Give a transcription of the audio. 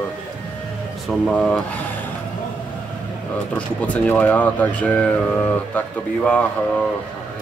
Som trošku podcenil aj ja, takže tak to býva.